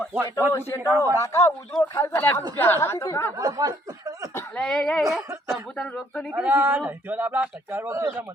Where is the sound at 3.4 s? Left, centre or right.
Right.